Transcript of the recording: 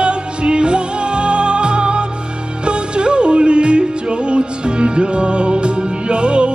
希望，到最后你就知道有。